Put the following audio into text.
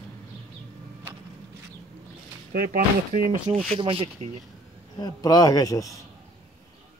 تۄہہِ پانہٕ ؤتھرِ ییٚمِس نیوٗ تہٕ وۄنۍ کیٛاہ کھیٚیہِ؟ ہے، پرٛاہ گژھٮ۪س۔